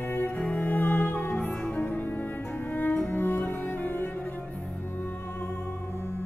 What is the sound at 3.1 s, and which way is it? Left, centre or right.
Music, left.